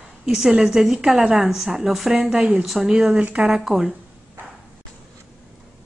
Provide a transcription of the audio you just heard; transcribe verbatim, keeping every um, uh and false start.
Y se les dedica la danza, la ofrenda y el sonido del caracol.